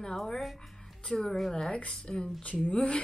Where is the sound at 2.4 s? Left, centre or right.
Left.